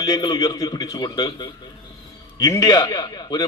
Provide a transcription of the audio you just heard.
മൂല്യങ്ങൾ ഉയർത്തിപ്പിടിച്ചുകൊണ്ട് ഇന്ത്യ ഒരു